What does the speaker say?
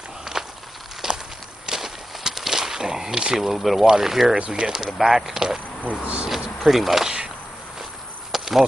You can see a little bit of water here as we get to the back, but it's pretty much, most